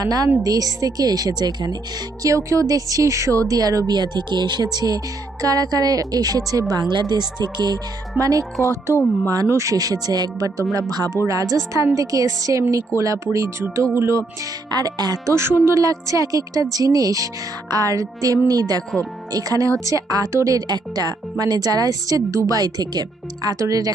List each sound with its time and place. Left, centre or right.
0.0 s a woman's voice: right
2.2 s a woman's voice: right
3.9 s a woman's voice: right
7.0 s speech: right
8.2 s a woman's voice: right
8.6 s speech: right
9.7 s a woman's voice: right
11.5 s speech: right
14.7 s speech: right
15.3 s speech: right
15.8 s a woman's voice: right
20.1 s a woman's voice: right
20.3 s speech: right
20.6 s a woman's voice: right